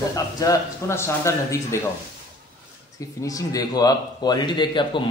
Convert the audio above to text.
अब जरा इसको ना शानदार नज़दीक से देखो, इसकी फिनिशिंग देखो आप, क्वालिटी देख के आपको।